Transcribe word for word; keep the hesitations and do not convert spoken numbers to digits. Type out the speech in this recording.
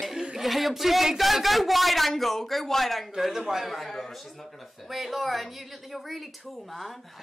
Yeah, you're too big. Go, go wide angle. Go wide angle. Go the wider angle. She's not gonna fit. Wait, Lauren, you you're really tall, man.